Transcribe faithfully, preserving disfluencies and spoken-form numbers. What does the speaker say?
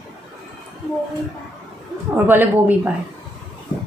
ওর বলে বমি পায়।